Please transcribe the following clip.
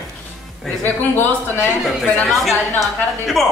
Ele veio com gosto, né? Foi na maldade, não, a cara dele. E bom,